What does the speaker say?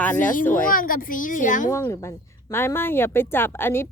านแล้วสวย สีม่วงกับสีเหลือง สีม่วงหรือบันไม่ไม่อย่าไปจับอันนี้